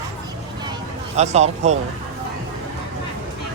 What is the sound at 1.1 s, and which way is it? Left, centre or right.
Speech, centre.